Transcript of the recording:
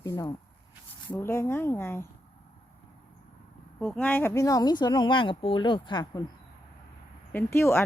พี่น้อง ดูแลง่ายง่าย ปลูกง่ายค่ะพี่น้องมีสวนว่างๆกับปลูกเลยค่ะคุณ เป็นทิว